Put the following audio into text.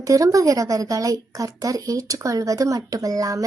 திரும்புகிறவர்களை கர்த்தர் ஏற்றுக்கொள்வது மட்டுமல்லாமல்.